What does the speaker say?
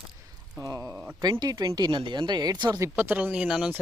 2020ನಲ್ಲಿ, ಅಂದರೆ 2020ರಲ್ಲಿ ನಾನೊಂದು.